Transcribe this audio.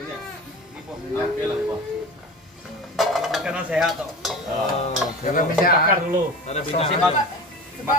Makanan sehat tu. Ada minyak. Bakar dulu. Ada minyak.